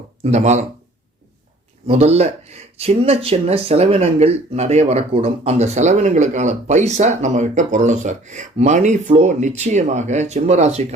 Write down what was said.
இந்த மாதம் முதல்ல சின்ன சின்ன செலவினங்கள் நிறைய வரக்கூடும். அந்த செலவினங்களுக்கான பைசா நம்ம கிட்ட பொருளும் சார். மணி ஃப்ளோ நிச்சயமாக சிம்மராசி.